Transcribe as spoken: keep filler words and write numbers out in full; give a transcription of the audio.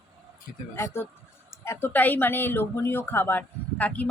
খেতে এত এতটাই মানে লোভনীয় খাবার কাকিমা।